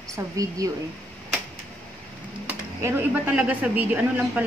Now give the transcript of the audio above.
Sa video eh. Pero iba talaga sa video. Ano lang pala.